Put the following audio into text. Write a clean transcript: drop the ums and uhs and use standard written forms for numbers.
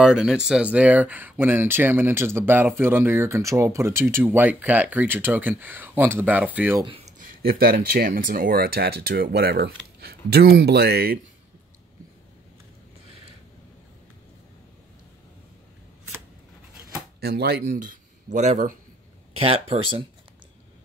And it says there, when an enchantment enters the battlefield under your control, put a 2/2 white cat creature token onto the battlefield. If that enchantment's an aura attached to it, whatever. Doomblade. Enlightened whatever. Cat person.